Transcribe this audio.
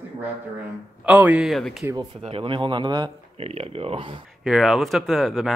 Wrapped around. Oh, yeah, the cable for that. Here, let me hold on to that. There you go. Here, lift up the